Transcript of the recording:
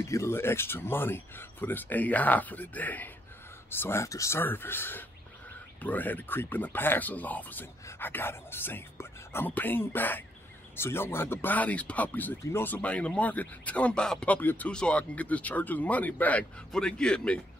Get a little extra money for this AI for the day. So after service, bro, I had to creep in the pastor's office and I got in the safe, but I'm a paying back. So y'all gonna have to buy these puppies. If you know somebody in the market, tell them buy a puppy or two so I can get this church's money back before they get me.